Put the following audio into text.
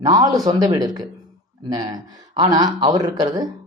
4 சொந்த வீடு இருக்குது. என்ன, ஆனால் அவர் இருக்கிறது